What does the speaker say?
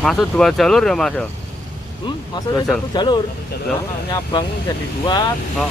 Masuk dua jalur ya Mas ya? Maksudnya satu jalur. Nyabang jadi dua.